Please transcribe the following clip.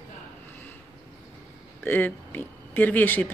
Первейшие.